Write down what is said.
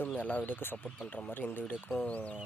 எல்லா வீடியோக்கும் சப்போர்ட் பண்ணுற மாதிரி இந்த வீடியோக்கும்.